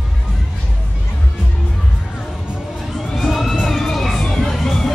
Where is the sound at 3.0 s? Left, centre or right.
Centre.